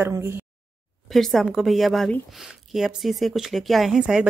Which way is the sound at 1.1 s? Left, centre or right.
Centre.